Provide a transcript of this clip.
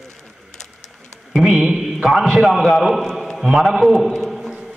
ఇవి కాన్షీరామ్ గారు మనకు.